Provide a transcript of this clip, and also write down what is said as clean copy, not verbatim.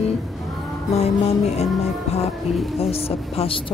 My mommy and my papi as a pastor.